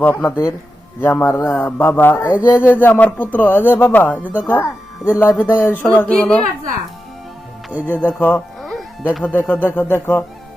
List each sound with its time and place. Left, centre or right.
0.0 s speech: left
2.2 s speech: centre
2.6 s speech: left
7.7 s speech: right
7.9 s speech: left